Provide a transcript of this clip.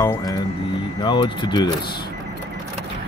And the knowledge to do this.